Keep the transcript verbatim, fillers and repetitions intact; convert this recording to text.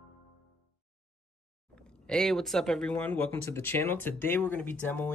Hey, what's up everyone? Welcome to the channel. Today we're gonna be demoing